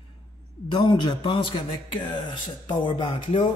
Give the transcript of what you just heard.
Donc, je pense qu'avec cette powerbank-là,